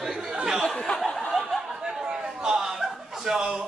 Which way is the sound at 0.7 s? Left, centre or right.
Centre.